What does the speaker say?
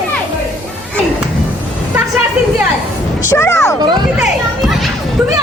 শুরু। তুমি।